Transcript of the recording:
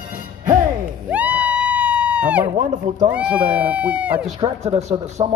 Hey! And my wonderful dancer there, I distracted her so that someone.